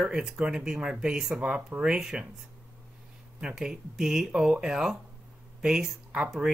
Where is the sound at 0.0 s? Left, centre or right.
Centre.